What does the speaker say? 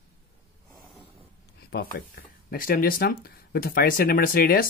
Perfect. Next ఏం చేస్తున్నాం? With 5 centimeters radius.